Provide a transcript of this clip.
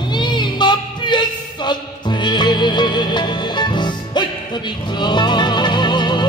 Ma appriesso a te, e capito.